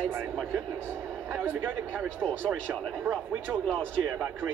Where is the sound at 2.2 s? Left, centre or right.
Centre.